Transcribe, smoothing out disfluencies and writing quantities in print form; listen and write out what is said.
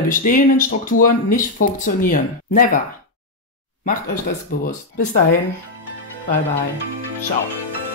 Bestehenden Strukturen nicht funktionieren. Never. Macht euch das bewusst. Bis dahin. Bye bye. Ciao.